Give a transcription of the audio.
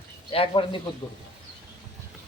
একবার নিখুঁত গরু।